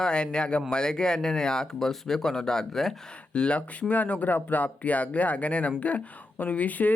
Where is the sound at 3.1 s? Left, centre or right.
Left.